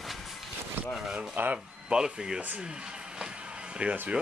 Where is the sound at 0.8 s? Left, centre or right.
Right.